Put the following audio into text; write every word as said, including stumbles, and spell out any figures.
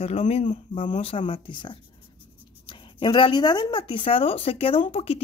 Lo mismo, vamos a matizar. En realidad el matizado se queda un poquitito.